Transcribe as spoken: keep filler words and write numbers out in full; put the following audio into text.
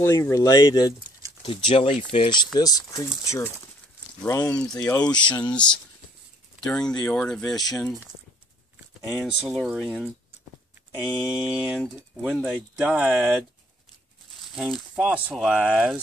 Related to jellyfish, this creature roamed the oceans during the Ordovician and Silurian, and when they died, became fossilized.